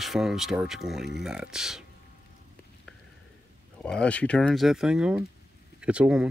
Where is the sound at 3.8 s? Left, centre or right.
Centre.